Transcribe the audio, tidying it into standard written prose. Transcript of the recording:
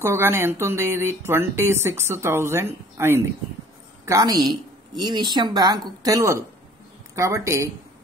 తీసుకోగానే ఎంత ఉంది? ఇది 26,000 అయింది. కానీ ఈ విషయం బ్యాంకుకు తెలియదు కాబట్టి.